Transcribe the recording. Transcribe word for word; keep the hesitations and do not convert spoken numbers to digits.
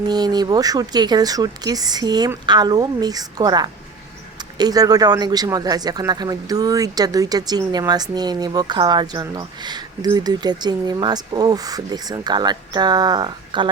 নিয়ে নিব শুটকি। এখানে শুটকি, সিম, আলু মিক্স করা। এই তরকারিটা অনেক বেশি মজা হয়েছে। এখন আমি দুইটা দুইটা চিংড়ি মাছ নিয়ে নিব খাওয়ার জন্য। দুই দুইটা চিংড়ি মাছ, ওফ দেখছেন কালারটা, কালার।